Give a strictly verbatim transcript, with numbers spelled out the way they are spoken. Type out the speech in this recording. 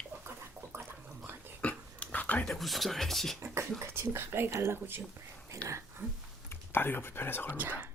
꼴까닥 꼴까닥 넘어가게. 가까이 대고 속삭여야지. 그러니까 지금 가까이 가려고 지금 내가 응? 다리가 불편해서 그럽니다.